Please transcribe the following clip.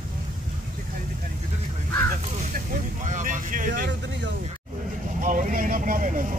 यार, उधर नहीं जाओ।